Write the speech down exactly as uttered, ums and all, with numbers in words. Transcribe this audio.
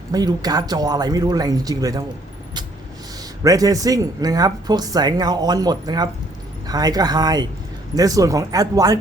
ไม่รู้การ์ดจออะไรไม่รู้แรงจริงๆเลยนะผม Ray Tracing นะครับ พวกแสงเงา on หมดนะครับ High ก็ High ในส่วนของ Advanced.